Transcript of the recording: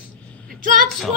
Drop. So.